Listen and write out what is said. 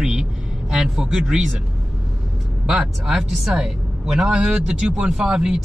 And for good reason. But I have to say, when I heard the 2.5 litre